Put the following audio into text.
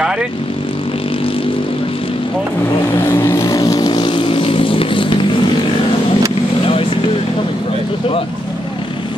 Got it? Now I see where you're coming from. But.